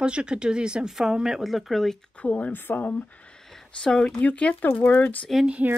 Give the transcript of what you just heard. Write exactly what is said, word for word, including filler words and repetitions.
Suppose you could do these in foam. It would look really cool in foam. So you get the words in here.